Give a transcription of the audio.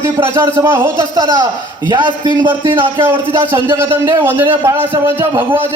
प्रचार सभा होत असताना याच 3 भरती नाक्यावरती त्या संजय कदमने वंदनीय बाळासाहेबांच्या भगवा.